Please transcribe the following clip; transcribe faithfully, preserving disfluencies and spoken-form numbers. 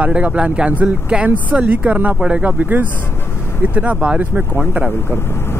Saturday का plan cancel cancel ही करना पड़ेगा because इतना बारिश में कौन ट्रैवल करता।